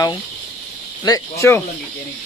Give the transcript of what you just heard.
Le, show.